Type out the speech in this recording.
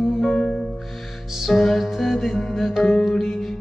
ಸ್ವಾರ್ಥದಿಂದ ಕೂಡಿ.